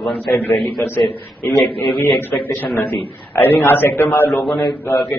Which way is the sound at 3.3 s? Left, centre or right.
Left.